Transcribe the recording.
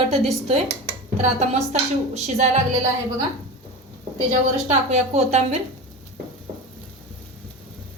दिसतोय. तर आता मस्त अशी शिजायला लागलेलं आहे बघा. त्याच्यावरच टाकूया कोथिंबीर.